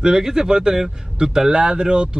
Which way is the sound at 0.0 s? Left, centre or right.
Right.